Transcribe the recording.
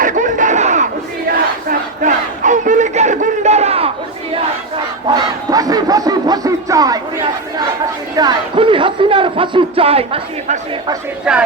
গুন্ডারা, আওয়ামী লীগের গুন্ডারা, ফাঁসি ফাঁসি ফাঁসি চাই, খুনি হাসিনার ফাঁসি চাই। ফাঁসি ফাঁসি ফাঁসি চাই।